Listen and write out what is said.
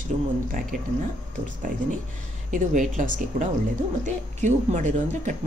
Mushroom ಒಂದು ಪ್ಯಾಕೆಟನ್ನು ತೋರಿಸ್ತಾ ಇದ್ದೀನಿ. ಇದು ವೆಯ್ಟ್ ಲಾಸ್ಗೆ ಕೂಡ ಒಳ್ಳೆಯದು. ಮತ್ತು ಕ್ಯೂಬ್ ಮಾಡಿರೋ ಅಂದರೆ ಕಟ್.